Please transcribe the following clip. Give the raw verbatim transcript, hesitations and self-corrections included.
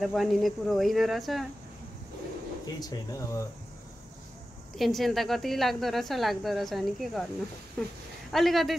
बनिने कुरो होइन रहेछ। केही छैन अब। टेन्सन त कति लाग्दो रहेछ लाग्दो रहेछ, अनि के गर्नु अलिकति।